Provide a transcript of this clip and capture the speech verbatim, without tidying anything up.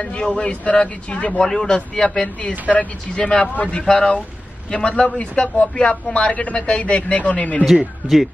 जी हो गई, इस तरह की चीजें बॉलीवुड हस्तियां पहनती, इस तरह की चीजें मैं आपको दिखा रहा हूँ कि मतलब इसका कॉपी आपको मार्केट में कहीं देखने को नहीं मिलेगी। जी जी।